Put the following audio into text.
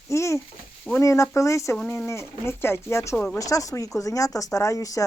І вони напилися, вони не хотять. Я чого, весь час свої козенята стараюся.